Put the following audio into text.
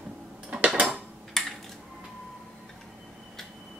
(no speech)